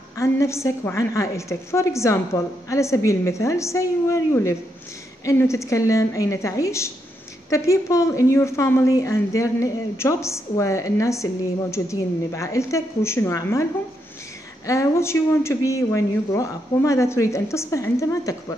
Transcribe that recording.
عن نفسك وعن عائلتك. For example، على سبيل المثال، say where you live، إنه تتكلم أين تعيش. The people in your family and their jobs، والناس اللي موجودين بعائلتك وشنو أعمالهم. What you want to be when you grow up، وماذا تريد أن تصبح عندما تكبر.